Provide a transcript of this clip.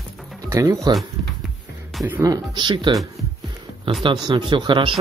Тканюха, то есть, ну, шито достаточно все хорошо.